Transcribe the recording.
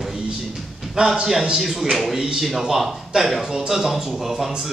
唯一性。那既然系数有唯一性的话，代表说这种组合方式。